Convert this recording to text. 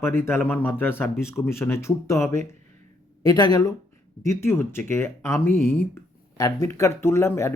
পারি তাহলে আমার মাদ্রাসা সার্ভিস কমিশনে ছুটতে হবে। এটা গেল। দ্বিতীয় হচ্ছে কি, আমি অ্যাডমিট কার্ড তুললাম।